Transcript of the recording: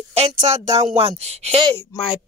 Enter that one. Hey, my.